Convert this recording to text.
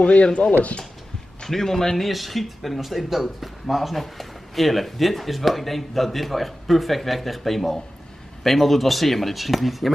Kogelwerend alles. Als nu iemand mij neerschiet, ben ik nog steeds dood. Maar alsnog, eerlijk, dit is wel, ik denk dat dit wel echt perfect werkt tegen paintball. Paintball doet wel zeer, maar dit schiet niet. Ja, maar